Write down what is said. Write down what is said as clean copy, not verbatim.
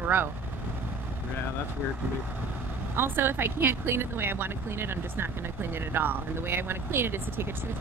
Row. Yeah, that's weird to me. Also, if I can't clean it the way I want to clean it, I'm just not going to clean it at all. And the way I want to clean it is to take a toothbrush.